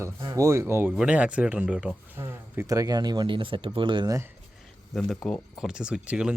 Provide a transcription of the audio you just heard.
ഓ ഇവിടെ ആക്സിലേറ്റർ ഉണ്ട് കേട്ടോ. അപ്പോൾ ഇത്രയൊക്കെയാണ് ഈ വണ്ടീന്റെ സെറ്റപ്പുകൾ വരുന്നത്. ഇതെന്തൊക്കെയോ കുറച്ച് സ്വിച്ചുകളും.